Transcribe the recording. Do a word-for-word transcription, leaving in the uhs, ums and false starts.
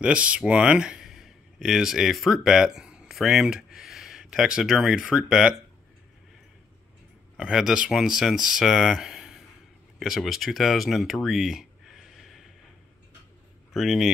This one is a fruit bat, framed taxidermied fruit bat. I've had this one since, uh, I guess it was two thousand three. Pretty neat.